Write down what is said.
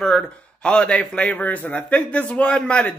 Holiday flavors, and I think this one might have